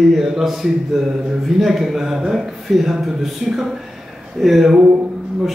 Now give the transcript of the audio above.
L'acide, le vinaigre هذاك فيه un peu de sucre. هو.